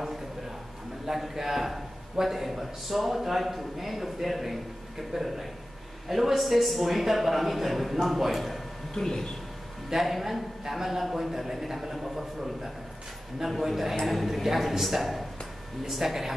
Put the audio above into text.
تكبرها، اعمل لك whatever. So try to end of their ring، كبر ال ring. اللي هو test pointer parameter with null pointer. قلت ليش؟ دائما تعمل null pointer لأن تعمل لك overflow للذاكرة. ال null pointer أحيانا بترجعك لل stack، ال stack.